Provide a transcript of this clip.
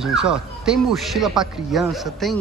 Gente, ó, tem mochila pra criança, tem